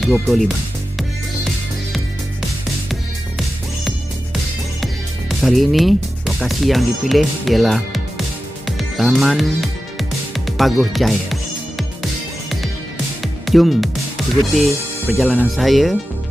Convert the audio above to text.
25. Kali ini lokasi yang dipilih ialah Taman Pagoh Jaya. Jom ikuti perjalanan saya.